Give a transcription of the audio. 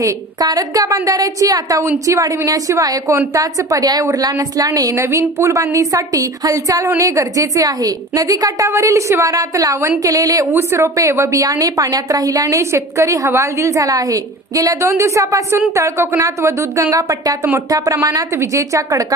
कारदगा बंधाऱ्याची आता उंची वाढविण्याशिवाय कोणताच पर्याय उरला नसल्याने नवीन पूल बांधणीसाठी हालचाल होणे गरजेचे आहे. नदीकाठावरील शिवारात लावण केलेले ऊस रोपे व बियाणे पाण्यात राहिल्याने शेतकरी हवालदिल झाला आहे. गेल्या 2 दिवसापासून तळकोकणात व दूधगंगा पट्ट्यात मोठ्या प्रमाणात विजेच्या कडका.